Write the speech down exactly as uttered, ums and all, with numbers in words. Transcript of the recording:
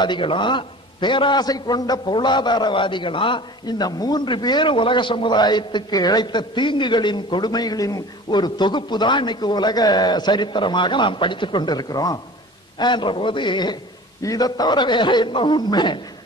வாதிகளும் பேராசை கொண்ட பொருளாதாரவாதிகளும் இந்த மூன்று பேர் உலக சமுதாயத்துக்கு இழைத்த தீங்குகளின் கொடுமைகளின் ஒரு தொகுப்பு தான் இன்னைக்கு உலக சரித்திரமாக நாம் படித்துக் கொண்டிருக்கிறோம் என்ற போது இதை தவிர வேற என்ன உண்மை?